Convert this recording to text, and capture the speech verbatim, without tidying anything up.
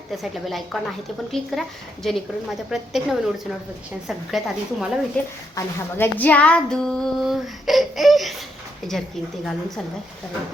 त्या साईडला bell icon आहे, ते पण क्लिक करा, जेणेकरून माझ्या प्रत्येक नवीन व्हिडिओचं नोटिफिकेशन सगळ्यात आधी तुम्हाला भेटेल. आणि हा बघा जादू, जर्किंग ते घालून चाललाय कारण.